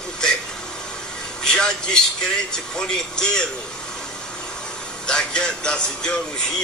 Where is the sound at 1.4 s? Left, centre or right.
Centre.